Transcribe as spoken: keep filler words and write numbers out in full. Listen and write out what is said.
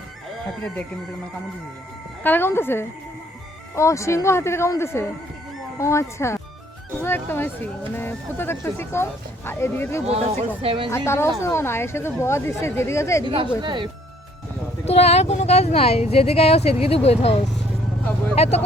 হাতিটা দেখ কেমন মানে কামড় দিছে। কারা কামড়তেছে? ও, সিংহ হাতির কামড়তেছে। ও আচ্ছা, একটা মাইছি মানে ফুটা দেখতেছি কম, আর এদিকে দিকে বইতাছি কম। আর তারাও না এসে তো বয়া দিচ্ছে, যেদিকে যায় এদিকে বই থাকে। তোরা আর কোনো কাজ নাই, যেদিকে আয় সেদিকে তুই বই থাকস এত।